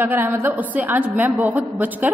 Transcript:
कर आया, मतलब उससे आज मैं बहुत बचकर।